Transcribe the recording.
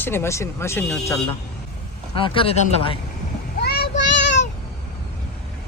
Machine machine machine news चालला. हा, करे त्यांना बाय.